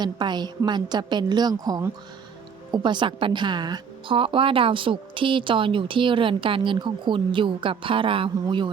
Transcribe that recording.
นไป มันจะเป็นเรื่องของ อุปสรรคปัญหา เพราะว่าดาวศุกร์ที่จรอยู่ที่เรือนการเงินของคุณอยู่กับพระราหูอยู่